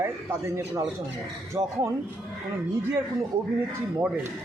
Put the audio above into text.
তাদের নিয়ে কোনো আলোচনা নেই। যখন কোনো মিডিয়ার কোনো অভিনেত্রী, মডেল।